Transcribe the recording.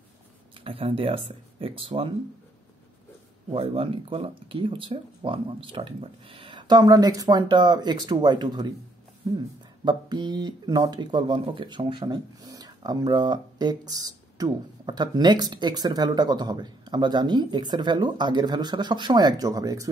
এখানে দেওয়া আছে x one y one equal কি হচ্ছে 1 1 স্টার্টিং পয়েন্ট। তো আমরা নেক্সট পয়েন্টটা x two Y two ধরি, বা P not equal 1, ওকে সমস্যা নেই। আমরা এক্স টু অর্থাৎ নেক্সট এক্স এর ভ্যালুটা কত হবে, আমরা জানি এক্স এর ভ্যালু আগের ভ্যালুর সাথে সবসময় এক যোগ হবে। এক্স।